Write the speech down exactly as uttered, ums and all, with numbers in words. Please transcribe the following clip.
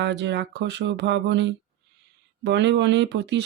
রাক্ষস ভবনে। বনে বনে প্রতি।